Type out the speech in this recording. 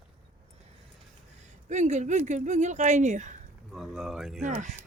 Büngül büngül büngül kaynıyor. Vallahi kaynıyor. He.